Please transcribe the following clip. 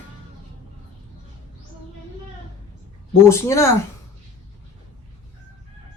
Buhusin nyo na.